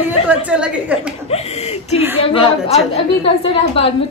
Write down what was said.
ये तो अच्छा लगेगा। ठीक है, अभी कस्टर्ड आप बाद में।